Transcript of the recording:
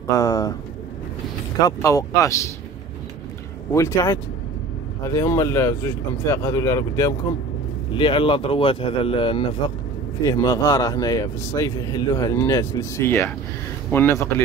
كاب أوقاس. والتحت هذه هم زوج الانفاق هذو اللي قدامكم اللي على droite. هذا النفق فيه مغارة هنايا في الصيف يحلوها للناس للسياح، والنفق اللي.